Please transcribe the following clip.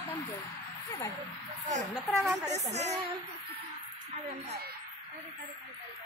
Tam jdou. Nevadí. Jenom doprava, tady jsem jen. A jdem tady. Tady, tady, tady, tady.